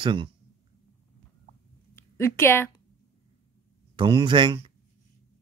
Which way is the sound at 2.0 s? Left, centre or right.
Centre.